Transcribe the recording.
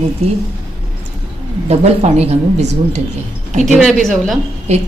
ती डबल पाणी घालून भिजवून ठेवली. किती वेळ भिजवलं? एक.